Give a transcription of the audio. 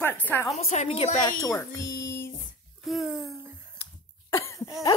It's almost time to get back to work.